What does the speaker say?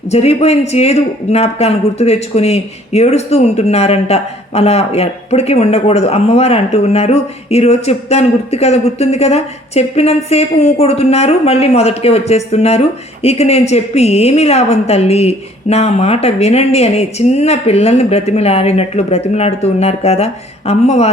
జరిగిపోయిన చేదు జ్ఞాపకాలను గుర్తు తెచ్చుకుని ఏడుస్తూ ఉంటున్నారంట. అలా ఎప్పటికీ ఉండకూడదు. అమ్మవారు అంటూ ఉన్నారు, ఈరోజు చెప్తాను గుర్తు కదా, గుర్తుంది కదా, చెప్పినంతసేపు ఊ కొడుతున్నారు, మళ్ళీ మొదటికే వచ్చేస్తున్నారు. ఇక నేను చెప్పి ఏమీ లాభం తల్లి, నా మాట వినండి అని చిన్న పిల్లల్ని బ్రతిమిలాడినట్లు బ్రతిమిలాడుతూ ఉన్నారు కదా అమ్మవారు.